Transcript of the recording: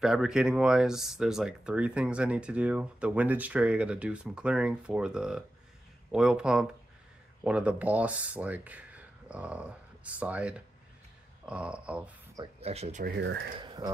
Fabricating wise, there's like three things I need to do. The windage tray, I gotta do some clearing for the oil pump. One of the boss like side of like, actually it's right here.